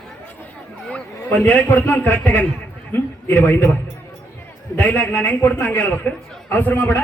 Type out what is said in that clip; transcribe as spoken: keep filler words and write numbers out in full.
ಒಂದ್ ಹೇಳ್ ಕೊಡ್ತೀನಿ ನಾನು ಕರೆಕ್ಟಾಗಿ. ಹ್ಮ್ ಇಲ್ಲಿ ಬಾ, ಹಿಂದೆ ಬಾ. ಡೈಲಾಗ್ ನಾನು ಹೆಂಗ್ ಕೊಡ್ತೀನಿ ಹಂಗೆ ಹೇಳ್ಬೇಕು, ಅವಸರ ಮಾಡಬೇಡ.